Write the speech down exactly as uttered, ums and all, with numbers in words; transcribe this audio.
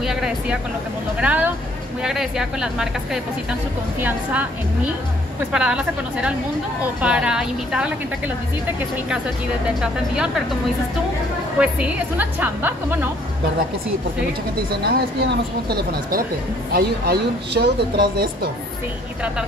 Muy agradecida con lo que hemos logrado, muy agradecida con las marcas que depositan su confianza en mí, pues para darlas a conocer al mundo o para invitar a la gente a que los visite, que es el caso aquí de Bed Bath and Beyond. Pero como dices tú, pues sí, es una chamba, ¿cómo no? ¿Verdad que sí? Porque Sí. mucha gente dice, no, es que ya nada más un teléfono. Espérate, hay, hay un show detrás de esto. Sí, y tratar